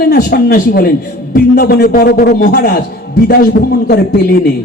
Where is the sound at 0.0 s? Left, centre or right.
Left.